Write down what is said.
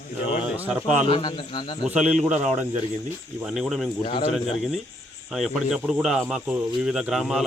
సర్పాలు, ముసలీలు కూడా రావడం జరిగింది. ఇవన్నీ కూడా మేము గుర్తించడం జరిగింది. ఎప్పటికప్పుడు కూడా మాకు వివిధ గ్రామాల.